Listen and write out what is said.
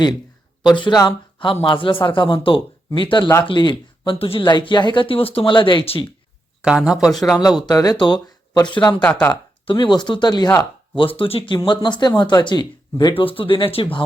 परशुराम हा माजल्यासारखा म्हणतो, मी तर लाख लिहील, पण तुझी लायकी आहे का ती वस्तू मला द्यायची? कान्हा परशुरामला उत्तर देतो, परशुराम काका, तुम्ही वस्तू तर लिहा, वस्तूची किंमत नसते महत्वाची, भेटवस्तू देण्याची भावना.